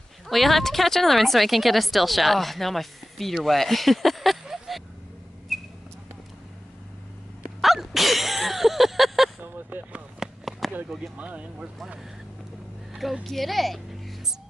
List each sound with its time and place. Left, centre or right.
0.3 s speech: centre
7.6 s sneeze: centre
9.4 s a sound: right
10.2 s a sound: centre
11.1 s speech: right
13.2 s speech: centre